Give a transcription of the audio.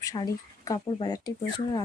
শাড়ি কাপড় বাজারটাই পড়েছিল।